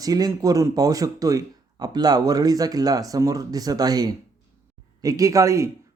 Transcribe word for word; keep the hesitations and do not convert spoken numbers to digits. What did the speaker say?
सीलिंकवरून पाहू शकतोय, आपला वरळीचा किल्ला समोर दिसत आहे. एकेकाळी.